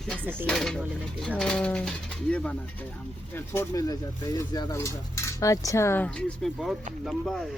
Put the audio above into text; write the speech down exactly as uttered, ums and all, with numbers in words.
त्यासाठी हे बनवलेलं आहे ते. हाँ. ये बनाते हैं हम, एयरपोर्ट में ले जाते हैं ये ज्यादा उधर। अच्छा. उसमें बहुत लंबा।